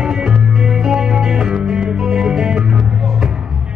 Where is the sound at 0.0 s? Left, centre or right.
Centre.